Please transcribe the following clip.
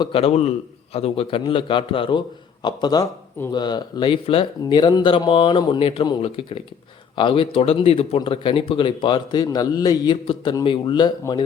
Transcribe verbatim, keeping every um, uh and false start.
கடவுள் அதை உங்கள் கண்ணில் காட்டுறாரோ அப்போ தான் உங்கள் லைஃப்பில் நிரந்தரமான முன்னேற்றம் உங்களுக்கு கிடைக்கும். ஆகவே தொடர்ந்து இது போன்ற கணிப்புகளை பார்த்து நல்ல ஈர்ப்புத்தன்மை உள்ள மனித.